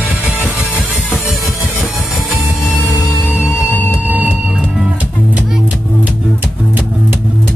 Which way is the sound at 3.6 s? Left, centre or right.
Left.